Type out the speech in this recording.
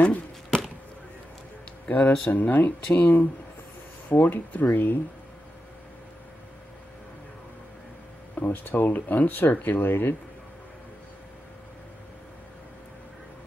Got us a 1943. I was told uncirculated.